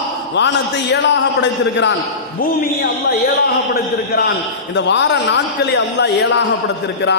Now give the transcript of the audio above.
வானத்தை ஏழாக படைத்திருக்கிறான், பூமியை அல்லாஹ் ஏழாக படைத்திருக்கிறான், இந்த வார நாட்களை அல்லாஹ் ஏழாக படைத்திருக்கிறான்.